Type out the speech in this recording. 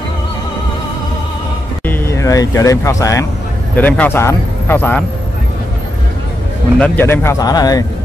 Đây chợ đêm Khao Sản, chợ đêm Khao Sản, Khao Sản. Mình đến chợ đêm Khao Sản rồi đây.